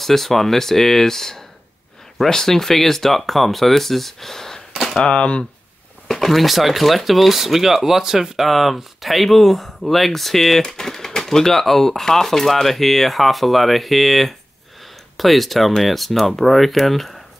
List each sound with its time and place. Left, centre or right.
0.0 s speech: centre
4.9 s speech: left
6.0 s speech: centre